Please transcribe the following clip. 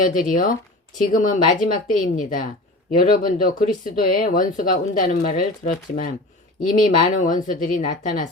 자녀들이여, 지금은 마지막 때입니다. 여러분도 그리스도의 원수가 온다는 말을 들었지만 이미 많은 원수들이 나타났습니다.